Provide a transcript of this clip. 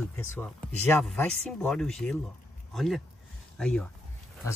Pessoal, já vai-se embora o gelo, ó. Olha, aí, ó.